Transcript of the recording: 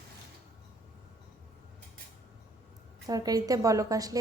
তরকারিতে বলক আসলে।